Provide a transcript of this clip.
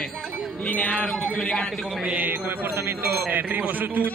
Lineare, un po' più elegante come portamento, primo su tutti.